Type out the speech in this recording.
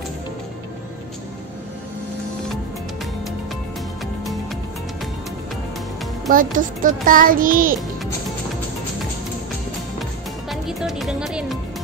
Batus totali. Bukan gitu, didengerin.